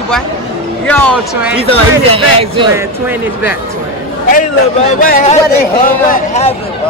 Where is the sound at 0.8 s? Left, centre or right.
Centre.